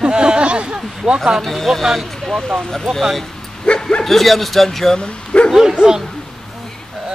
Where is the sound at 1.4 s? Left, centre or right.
Centre.